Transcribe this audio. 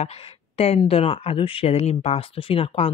tendono ad uscire dall'impasto fino a quando.